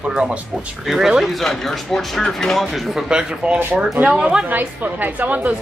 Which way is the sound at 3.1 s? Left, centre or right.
Centre.